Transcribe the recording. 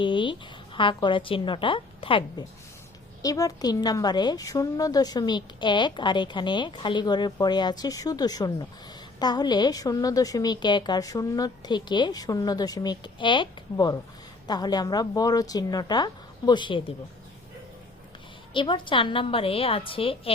এই হা করা চিহ্নটা থাকবে। এবার 3 নম্বরে 0.1 আর এখানে খালি ঘরের পরে আছে শুধু 0, তাহলে 0.1 আর 0 থেকে 0.1 বড়, তাহলে আমরা বড় চিহ্নটা বসিয়ে দিব। এবার 4 নম্বরে আছে।